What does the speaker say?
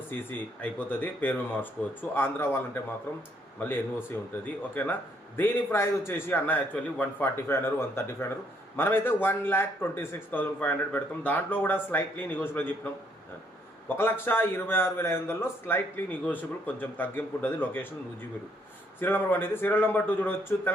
CC అయిపోతుంది, పేరు మీద మార్చుకోవచ్చు. ఆంధ్ర వాళ్ళంటే మాత్రం మళ్ళీ ఎన్ఓసి ఉంటుంది, ఓకేనా? దీని ప్రైస్ వచ్చేసి అన్న యాక్చువల్లీ 145 అన్నారు, 135 అన్నారు. మనమైతే 1,26,500 పెడతాం. దాంట్లో కూడా స్లైట్లీ నెగోషియబుల్ అని చెప్పినాం. 1,26,500లో స్లైట్లీ నెగోషియబుల్, కొంచెం తగ్గింపు ఉంటుంది. Location Nuzvid. Serial number 1 ఇది. సీరియల్ నెంబర్ 2 చూడవచ్చు.